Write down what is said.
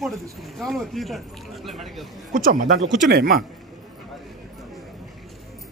కూర్చోమ్మా, దాంట్లో కూర్చునే అమ్మా.